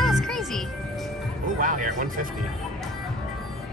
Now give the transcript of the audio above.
That's crazy. Oh wow, you're at 150.